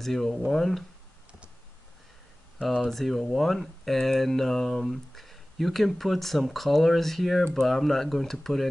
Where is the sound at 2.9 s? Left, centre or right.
Centre.